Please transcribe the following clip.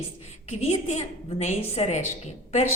Квіти в неї сережки. Перші.